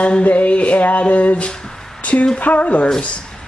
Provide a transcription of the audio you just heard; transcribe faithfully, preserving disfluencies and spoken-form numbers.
And they added two parlors.